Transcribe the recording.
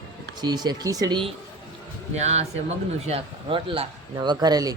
પછી છે ખીચડી ને આ છે મગનું શાક, રોટલા ને વઘારેલી.